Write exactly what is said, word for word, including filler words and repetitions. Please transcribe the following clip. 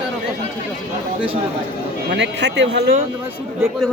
মানে খাইতে ভালো, দেখতে।